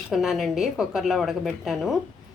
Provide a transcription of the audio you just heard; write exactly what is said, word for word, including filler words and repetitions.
కున్నానండి, కుక్కర్లో ఉడకబెట్టాను.